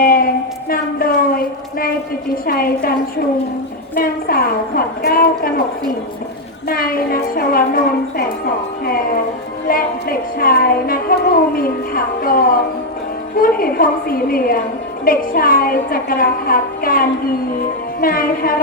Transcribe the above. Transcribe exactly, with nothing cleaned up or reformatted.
ง นำโดยนายกิติชัยจันชุม นางสาวขวัญเกล้ากนกสิงห์นายนัชวนนท์แสงสองแคลวและเด็กชายณัฐภูมินทร์ถากอง ผู้ถือธงสีเหลือง เด็กชายจักรพัฒน์การดี นายธ